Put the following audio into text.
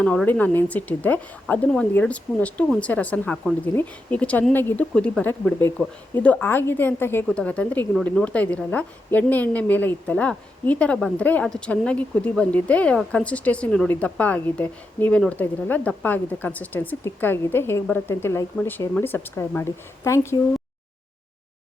Already ನಾನು ನೆನೆಸಿಟ್ಟಿದ್ದೆ. ಅದನ್ನು ಒಂದು 2 ಸ್ಪೂನಷ್ಟು ಹುಣಸೆ ರಸನ ಹಾಕ್ಕೊಂಡಿದ್ದೀನಿ. ಈಗ ಚೆನ್ನಾಗಿ ಇದು ಕುದಿ ಬರೋಕ್ಕೆ ಬಿಡಬೇಕು. ಇದು ಆಗಿದೆ ಅಂತ ಹೇಗೆ ಗೊತ್ತಾಗುತ್ತೆ ಅಂದರೆ, ಈಗ ನೋಡಿ, ನೋಡ್ತಾ ಇದ್ದೀರಲ್ಲ, ಎಣ್ಣೆ ಎಣ್ಣೆ ಮೇಲೆ ಇತ್ತಲ್ಲ, ಈ ಥರ ಬಂದರೆ ಅದು ಚೆನ್ನಾಗಿ ಕುದಿ ಬಂದಿದೆ. ಕನ್ಸಿಸ್ಟೆನ್ಸಿ ನೋಡಿ, ದಪ್ಪ ಆಗಿದೆ. ನೀವೇ ನೋಡ್ತಾ ಇದ್ದೀರಲ್ಲ, ದಪ್ಪ ಆಗಿದೆ, ಕನ್ಸಿಸ್ಟೆನ್ಸಿ ತಿಕ್ಕಾಗಿದೆ. ಹೇಗೆ ಬರುತ್ತೆ ಅಂತ ಲೈಕ್ ಮಾಡಿ, ಶೇರ್ ಮಾಡಿ, ಸಬ್ಸ್ಕ್ರೈಬ್ ಮಾಡಿ. Thank you.